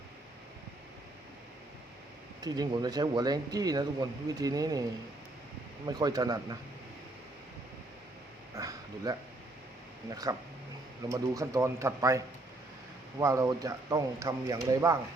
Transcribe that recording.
ที่จริงผมจะใช้หัวแรงจี้นะทุกคนวิธีนี้นี่ ไม่ค่อยถนัดนะ หลุดแล้ว นะครับ เรามาดูขั้นตอนถัดไป ว่าเราจะต้องทำอย่างไรบ้าง